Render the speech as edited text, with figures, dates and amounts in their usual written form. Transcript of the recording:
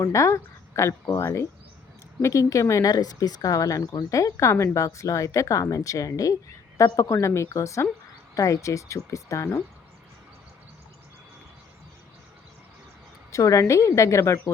కలుపుకోవాలి. మీకు ఇంకేమైనా రెసిపీస్ కావాలనుకుంటే కామెంట్ బాక్స్లో అయితే కామెంట్ చేయండి. తప్పకుండా మీకోసం ట్రై చేసి చూపిస్తాను. చూడండి, దగ్గర పడిపోతుంది.